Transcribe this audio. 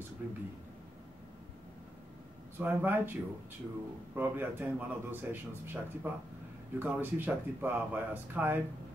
Supreme Being. So I invite you to probably attend one of those sessions of Shaktipat. You can receive Shaktipat via Skype.